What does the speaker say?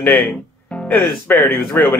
Name. And the disparity was real when